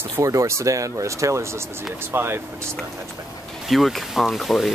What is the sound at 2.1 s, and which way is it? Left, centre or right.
Speech, right.